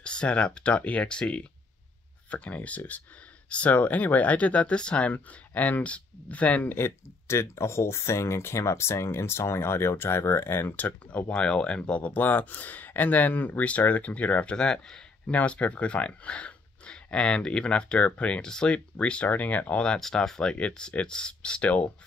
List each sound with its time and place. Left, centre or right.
0.0 s speech: centre
6.8 s speech: left
10.8 s speech: left